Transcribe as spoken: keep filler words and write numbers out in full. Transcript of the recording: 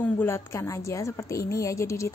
Bulatkan aja seperti ini ya. Jadi di